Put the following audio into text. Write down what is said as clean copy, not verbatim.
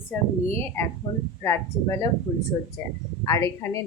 নিয়ে এখন রাত্রিবেলা ফুলশয্যা। আর এখানে।